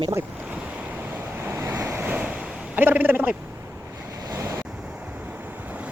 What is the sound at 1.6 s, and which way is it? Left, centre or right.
Waves, right.